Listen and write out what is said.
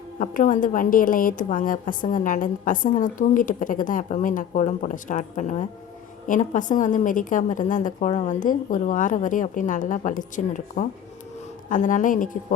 அப்புறம் வந்து வண்டியெல்லாம் ஏற்றுவாங்க பசங்க. நடந்து பசங்கள்லாம் தூங்கிட்ட பிறகு தான் எப்போவுமே நான் கோலம் போட ஸ்டார்ட் பண்ணுவேன். ஏன்னா பசங்க வந்து மெரிக்காமல் இருந்தால் அந்த கோலம் வந்து ஒரு வாரம் வரையும் அப்படியே நல்லா பளிச்சுன்னு இருக்கும். அதனால் இன்றைக்கி.